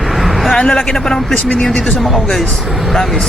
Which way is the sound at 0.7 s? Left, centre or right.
Centre.